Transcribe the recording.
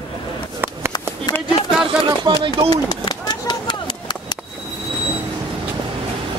I będzie skarga na pana i do Unii.